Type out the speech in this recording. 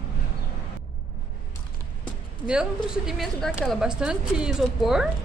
Mesmo procedimento daquela, bastante isopor.